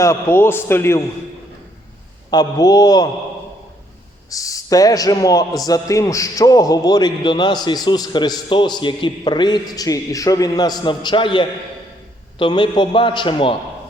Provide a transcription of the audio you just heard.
Апостолів або стежимо за тим, що говорить до нас Ісус Христос, які притчі і що Він нас навчає, то ми побачимо,